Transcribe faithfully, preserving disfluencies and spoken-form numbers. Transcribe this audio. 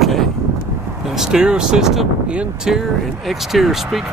Okay, got a stereo system, interior and exterior speaker.